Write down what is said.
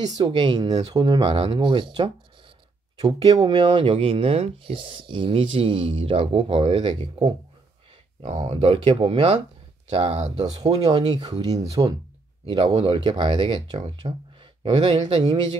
속에 있는 손을 말하는 거겠죠? 좁게 보면 여기 있는 his image라고 봐야 되겠고, 넓게 보면 자, 너 소년이 그린 손이라고 넓게 봐야 되겠죠. 그렇죠? 여기서 일단 이미지.